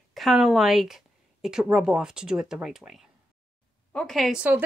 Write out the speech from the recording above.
Kind of like it could rub off to do it the right way. Okay, so